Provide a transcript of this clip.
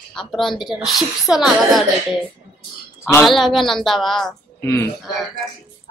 அப்புறம் வந்துட்டு ஷிப்ஸ் எல்லாம் அழகா இருந்தது. அழகா நந்தாவா? ம்.